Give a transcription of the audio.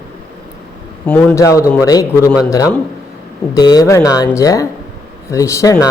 மூன்றாவது முறை குருமந்திரம். தேவநாஞ்ச ரிஷ.